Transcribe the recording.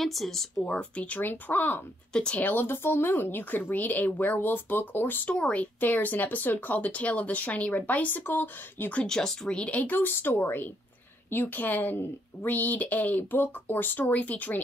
Dances or featuring prom. The Tale of the Full Moon. You could read a werewolf book or story. There's an episode called The Tale of the Shiny Red Bicycle. You could just read a ghost story. You can read a book or story featuring